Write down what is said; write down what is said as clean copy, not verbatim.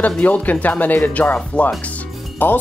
Of the old contaminated jar of flux.